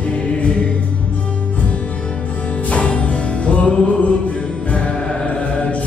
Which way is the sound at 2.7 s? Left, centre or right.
Left.